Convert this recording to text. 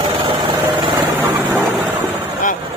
Yan.